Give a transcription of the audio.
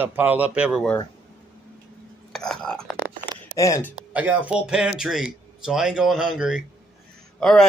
Piled up everywhere. And I got a full pantry, so I ain't going hungry. All right.